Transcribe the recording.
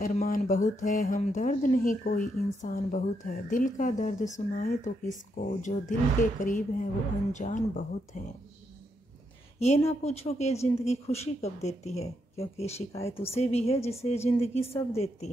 अरमान बहुत है, हम दर्द नहीं कोई इंसान बहुत है। दिल का दर्द सुनाए तो किसको, जो दिल के करीब हैं वो अनजान बहुत हैं। ये ना पूछो कि ज़िंदगी खुशी कब देती है, क्योंकि शिकायत उसे भी है जिसे ज़िंदगी सब देती।